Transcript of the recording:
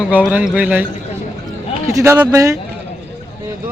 गावरानी बैल आहे. किती दादात भाई?